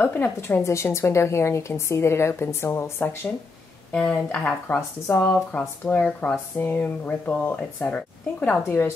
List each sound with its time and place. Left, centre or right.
0.0 s a woman's voice: left
4.1 s speech: centre
4.7 s a woman's voice: left
5.5 s speech: left
8.6 s a woman's voice: left